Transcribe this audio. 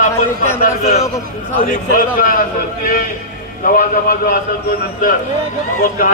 आपण आणि मग काय असेल ते लवाजमा जो असेल तो नंतर. मग.